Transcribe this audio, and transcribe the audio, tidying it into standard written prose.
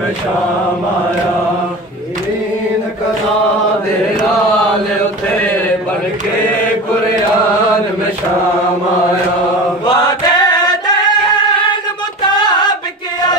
شام آیا۔ شیرین قضا دے لال اتے پڑھ کے قرآن میں شام آیا۔ وعدے دے مطابق۔